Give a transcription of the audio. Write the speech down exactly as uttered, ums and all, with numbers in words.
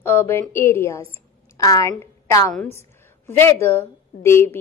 Urban areas and towns, whether they be.